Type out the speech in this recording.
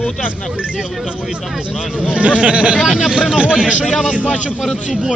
Вот так нахуй сделаю того и того, правильно? Питання при нагоді, що я вас бачу перед собою.